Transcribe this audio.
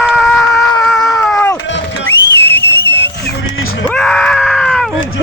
Mówiliśmy.